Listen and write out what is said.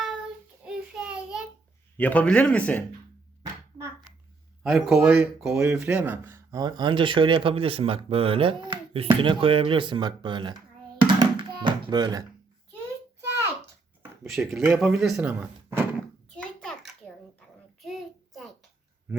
Üfleyecek. Yapabilir misin? Bak. Hayır, kovayı üfleyemem. Anca şöyle yapabilirsin bak böyle. Üstüne koyabilirsin bak böyle. Bak böyle. Çiçek. Bu şekilde yapabilirsin ama. Çiçek diyorum sana. Çiçek.